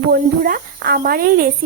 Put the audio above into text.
বন্ধুরা, আমার এই রেসিপি।